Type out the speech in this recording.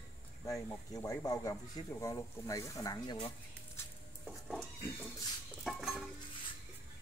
Đây 1,7 triệu bao gồm phí ship cho bà con luôn. Cục này rất là nặng nha bà con.